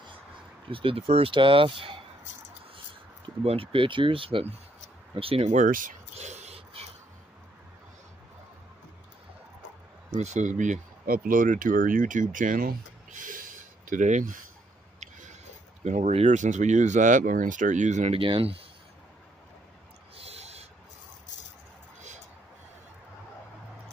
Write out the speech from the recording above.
Just did the first half. Took a bunch of pictures, but I've seen it worse. This will be uploaded to our YouTube channel today. It's been over a year since we used that, but we're going to start using it again.